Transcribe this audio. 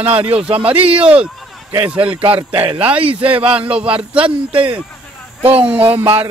Canarios amarillos, que es el cartel. Ahí se van los farsantes con Omar.